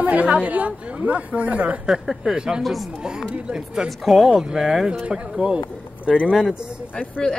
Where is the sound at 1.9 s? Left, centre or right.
Centre.